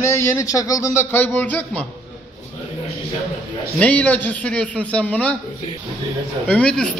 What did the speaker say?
Yeni çakıldığında kaybolacak mı? Ne ilacı sürüyorsun sen buna? Ümit Usta.